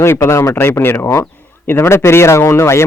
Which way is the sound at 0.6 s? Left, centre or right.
Left.